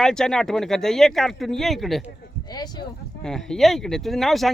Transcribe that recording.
कालच्या आठवण करते. ये कार्टून, ये इकडे. हा, ये इकडे. तुझं नाव सांग.